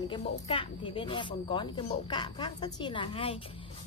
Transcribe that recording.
Cái mẫu cạm thì bên em còn có những cái mẫu cạm khác rất chi là hay.